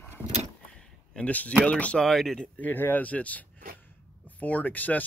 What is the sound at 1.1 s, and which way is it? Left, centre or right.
Speech, left.